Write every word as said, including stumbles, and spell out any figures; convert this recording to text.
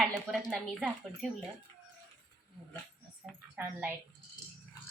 काढलं परत ना मी झाकण ठेवलं. असं छान लाईट.